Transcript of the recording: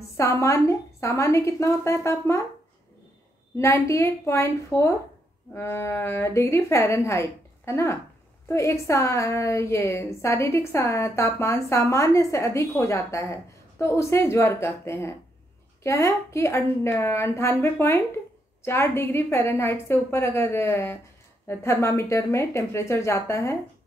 सामान्य कितना होता है तापमान? 98.4 डिग्री फ़ारेनहाइट, है ना। तो एक ये शारीरिक तापमान सामान्य से अधिक हो जाता है तो उसे ज्वर कहते हैं। क्या है कि 98.4 डिग्री फ़ारेनहाइट से ऊपर अगर थर्मामीटर में टेम्परेचर जाता है।